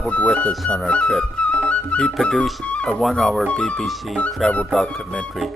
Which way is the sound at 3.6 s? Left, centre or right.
Centre.